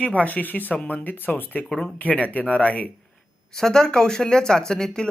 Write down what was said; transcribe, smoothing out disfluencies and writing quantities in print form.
भाषेशी संबंधित संस्थेकडून घेण्यात येणार आहे. सदर कौशल्य चाचणीतील.